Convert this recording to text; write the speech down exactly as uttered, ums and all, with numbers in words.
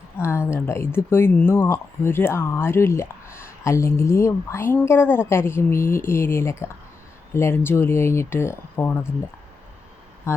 അത് കണ്ടോ, ഇതിപ്പോൾ ഇന്നും ഒരു ആരുമില്ല. അല്ലെങ്കിൽ ഭയങ്കര തിരക്കായിരിക്കും ഈ ഏരിയയിലൊക്കെ, എല്ലാവരും ജോലി കഴിഞ്ഞിട്ട് പോണതിന്റെ.